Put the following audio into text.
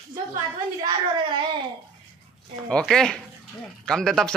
Oke, kam tetap.